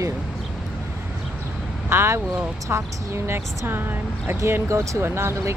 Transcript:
I will talk to you next time. Again, go to Anandali